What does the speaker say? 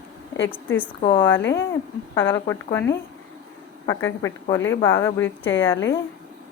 Eggs తీసుకోవాలి, పగల కొట్టుకొని పక్కకి పెట్టుకోవాలి. బాగా బీట్ చేయాలి.